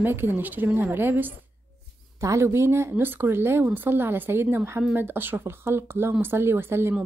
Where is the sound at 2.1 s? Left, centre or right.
Right.